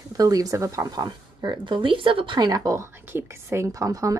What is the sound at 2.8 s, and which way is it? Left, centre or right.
Speech, right.